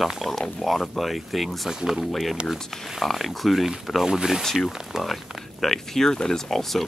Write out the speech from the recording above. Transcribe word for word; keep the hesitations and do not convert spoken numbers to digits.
On a lot of my things, like little lanyards, uh, including but not limited to my knife here that is also